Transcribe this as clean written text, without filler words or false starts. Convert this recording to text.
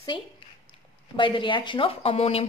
See, by the reaction of ammonium